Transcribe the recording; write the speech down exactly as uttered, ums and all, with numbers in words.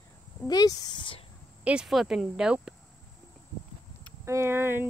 This is flipping dope. And